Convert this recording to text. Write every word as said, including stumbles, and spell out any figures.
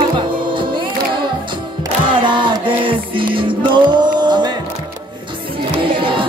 Para decir no.